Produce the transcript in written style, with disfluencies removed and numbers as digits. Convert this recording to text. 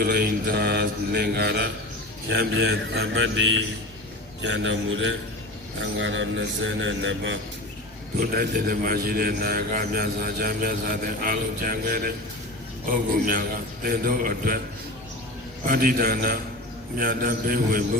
ရိန္ဒာလင်္ကာရယံပြေသဗ္ဗတိ ပြန်တော်မူတဲ့ သံဃာတော် 22 ပါး တို့တိုက်တဲ့မှာရှိတဲ့ နာယကမြတ်စွာ ကျမ်းမြတ်စွာတဲ့ အားလုံးကြံခဲ့တဲ့ ပုဂ္ဂိုလ်များက သင်တို့အတွက် ပတ္တိဒါန မြတ်တပေးဝေမှု။